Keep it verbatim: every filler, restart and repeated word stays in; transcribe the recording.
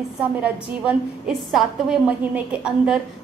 हिस्सा मेरा जीवन इस सातवें महीने के अंदर।